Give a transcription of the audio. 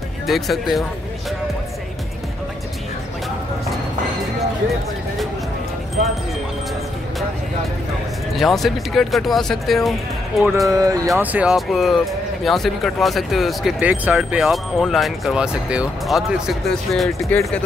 देख सकते हो। यहाँ से भी टिकट कटवा सकते हो और यहाँ से आप यहाँ से भी कटवा सकते हो। इसके बैक साइड पे आप ऑनलाइन करवा सकते हो। आप देख सकते हो इसमें टिकट के।